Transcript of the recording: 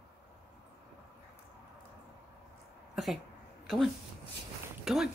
Okay, go on. Go on.